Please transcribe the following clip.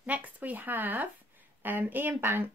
Next we have Iain Banks.